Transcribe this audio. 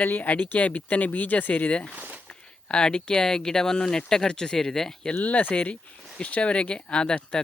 ಅಲ್ಲಿ ಅಡಿಕೆಯ ಬಿತ್ತನೆ ಬೀಜ ಸೇರಿದೆ, ಆ ಅಡಿಕೆಯ ಗಿಡವನ್ನು ನೆಟ್ಟ ಖರ್ಚು ಸೇರಿದೆ, ಎಲ್ಲ ಸೇರಿ ಇಷ್ಟರವರೆಗೆ ಆದಂಥ.